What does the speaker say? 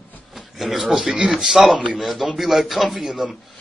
And you're supposed to eat it solemnly, man. Don't be like comfy in them.